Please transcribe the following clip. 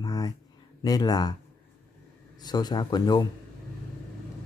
2 nên là số oxy hóa của nhôm.